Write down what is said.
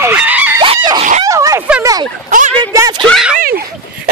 Get the hell away from me! Oh, that's Cameron.